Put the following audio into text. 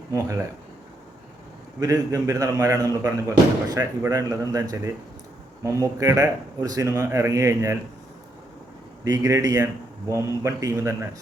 മോഹൻലാൽ. ഇവർ ഗംഭീര നടന്മാരാണ് നമ്മൾ പറഞ്ഞ പോലെ തന്നെ. പക്ഷേ ഇവിടെ ഉള്ളത് എന്താണെന്ന് വെച്ചാൽ മമ്മൂക്കയുടെ ഒരു സിനിമ ഇറങ്ങി കഴിഞ്ഞാൽ ഡീഗ്രേഡ് ചെയ്യാൻ വമ്പൻ ടീം തന്നെ.